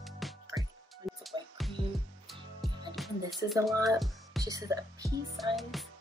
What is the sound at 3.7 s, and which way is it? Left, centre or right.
Speech, centre.